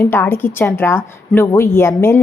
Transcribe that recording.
ఆడికిచ్చానురా, నువ్వు ఎమ్మెల్యే.